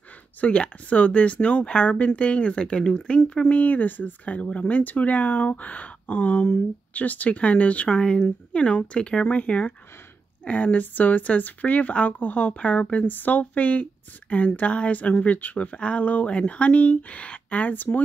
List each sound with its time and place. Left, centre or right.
0.4 s speech: left
3.4 s speech: left